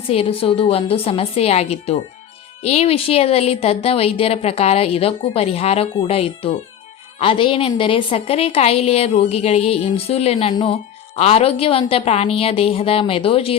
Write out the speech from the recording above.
ಸೇರಿಸುವುದು ಒಂದು ಸಮಸ್ಯೆಯಾಗಿತ್ತು. ಈ ವಿಷಯದಲ್ಲಿ ತಜ್ಞ ವೈದ್ಯರ ಪ್ರಕಾರ ಇದಕ್ಕೂ ಪರಿಹಾರ ಕೂಡ ಇತ್ತು. ಅದೇನೆಂದರೆ, ಸಕ್ಕರೆ ಕಾಯಿಲೆಯ ರೋಗಿಗಳಿಗೆ ಇನ್ಸುಲಿನನ್ನು ಆರೋಗ್ಯವಂತ ಪ್ರಾಣಿಯ ದೇಹದ ಮೆದೋಜೀರಕ.